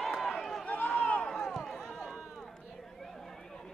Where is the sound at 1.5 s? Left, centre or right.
Centre.